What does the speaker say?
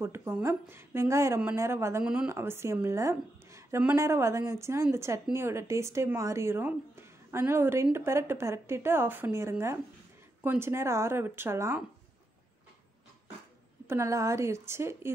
போட்டுக்கோங்க. வெங்காயம் ரொம்ப நேரம் வதங்கணும்னு அவசியம் இல்லை. ரொம்ப நேரம் வதங்குச்சுன்னா இந்த சட்னியோட டேஸ்ட்டே மாறிடும். அதனால் ஒரு 2 பெரட்டு பெரட்டிட்டு ஆஃப் பண்ணிடுங்க. கொஞ்ச நேரம் ஆற விட்டுறலாம். இப்போ நல்லா ஆறிடுச்சு.